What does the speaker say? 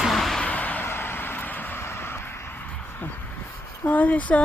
Oh, si.